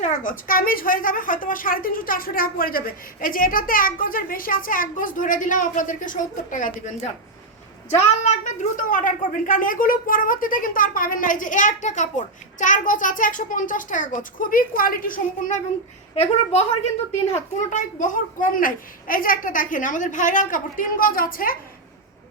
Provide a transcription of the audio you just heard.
টাকা গজ। কামিজ হয়ে যাবে হয়তো বা 350-400 টাকা পড়ে যাবে। এই যে এটাতে এক গজের বেশি আছে, এক গজ ধরে দিলাম আপনাদেরকে, 70 টাকা দিবেন। যান, যার লাগবে দ্রুত অর্ডার করবেন, কারণ এগুলো পরবর্তীতে কিন্তু আর পাবেন না। এই যে একটা কাপড় 4 গজ আছে, 150 টাকা গজ, খুবই কোয়ালিটি সম্পূর্ণ এবং এগুলোর বহর কিন্তু 3 হাত, কোনোটাই বহর কম নাই। এই যে একটা দেখেন আমাদের ভাইরাল কাপড়, 3 গজ আছে।